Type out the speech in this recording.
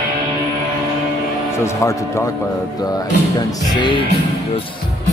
So it's hard to talk, but as you can see, there's